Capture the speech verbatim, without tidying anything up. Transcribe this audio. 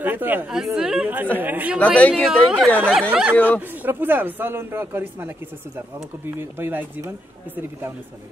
ल, thank you, thank you यहाँलाई, thank you. Raw Puja salon र करिश्मालाई के छ सुझाव, अबको वैवाहिक जीवन कसरी बिताउनुहोस् भनेर?